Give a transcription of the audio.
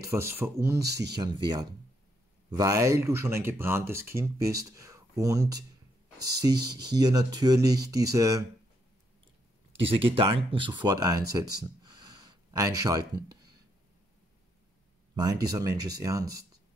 Etwas verunsichern werden, weil du schon ein gebranntes Kind bist und sich hier natürlich diese Gedanken sofort einsetzen, einschalten. Meint dieser Mensch es ernst?